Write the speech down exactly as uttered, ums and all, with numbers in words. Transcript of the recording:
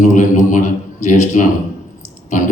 എന്റെ ഉമ്മയുടെ ജ്യേഷ്ഠനാണ്. പണ്ട്.